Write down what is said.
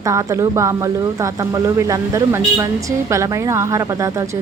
తాతలు, బామ్మలు, తాతమ్మలు వీళ్ళందరూ మంచి మంచి బలమైన ఆహార పదార్థాలు.